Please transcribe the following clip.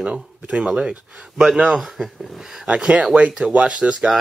Between my legs. But no, I can't wait to watch this guy.